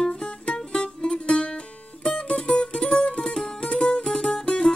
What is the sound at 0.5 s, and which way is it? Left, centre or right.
Music, left.